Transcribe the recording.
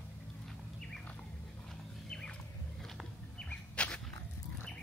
(no speech)